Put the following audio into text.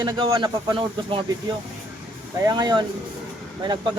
Ginagawa, napapanood ko sa mga video. Kaya ngayon, may nagpagawa.